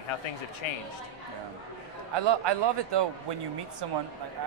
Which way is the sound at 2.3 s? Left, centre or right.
Right.